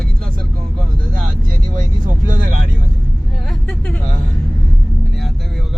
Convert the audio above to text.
बघितलं असेल कोण कोण होतं ते. आजी आणि वहिनी झोपल्या होत्या गाडीमध्ये. हा. आणि आता योगा.